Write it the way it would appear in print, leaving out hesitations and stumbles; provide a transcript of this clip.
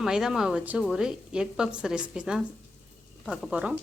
மைதா மாவு வச்சு ஒரு egg puffs recipe தான் பார்க்க போகிறோம்.